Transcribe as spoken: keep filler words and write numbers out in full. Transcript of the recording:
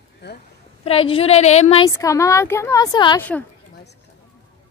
Hã? Praia de Jurerê é mais calma lá que a nossa, eu acho. Mais calma.